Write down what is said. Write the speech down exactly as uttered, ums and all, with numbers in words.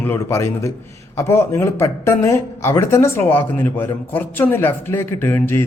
നിങ്ങളോട് പറയുന്നത്. അപ്പോൾ നിങ്ങൾ പെട്ടെന്ന് അവിടെ തന്നെ സ്ലോ ആക്കുന്നതിന് പകരം കുറച്ചൊന്ന് ലെഫ്റ്റിലേക്ക് ടേൺ ചെയ്ത്.